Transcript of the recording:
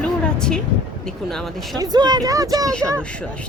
আছে। দেখুন আমাদের সব থেকে পুচকি সদস্য আসছে।